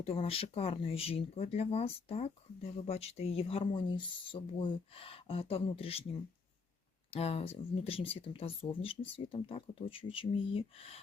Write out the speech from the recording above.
Вона шикарною жінкою для вас, так, де ви бачите її в гармонії з собою та внутрішнім світом та зовнішнім світом, так, оточуючим її.